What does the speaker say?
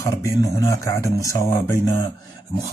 بأن هناك عدم مساواة بين.